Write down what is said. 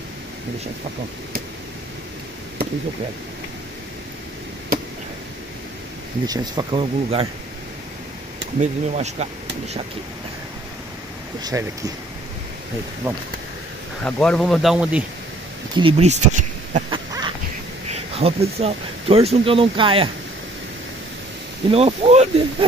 Vou deixar esse facão aqui. Depois eu pego. Vou deixar esse facão em algum lugar. Com medo de me machucar. Vou deixar aqui. Vou deixar ele aqui. Aí, vamos. Agora vamos dar uma de equilibrista aqui. Ó, pessoal, torçam que eu não caia. E não afunde.